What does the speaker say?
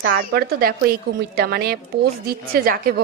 তারপরে তো দেখো এই কুমিরটা মানে পোজ দিচ্ছে যাকে।